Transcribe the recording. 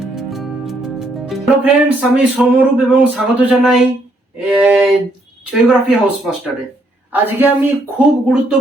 Hello friends, আমি সৌম্যরূপ এবং স্বাগত জানাই জিওগ্রাফি হাউস মাস্টারে। আজকে আমি খুব গুরুত্ব।